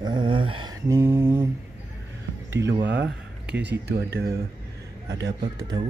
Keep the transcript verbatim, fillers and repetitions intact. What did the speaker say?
Uh, ni di luar. Okey, situ ada ada apa aku tak tahu.